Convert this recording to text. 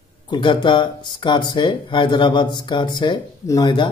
Kolkata Scarce है, Hyderabad scars है, नोएडा।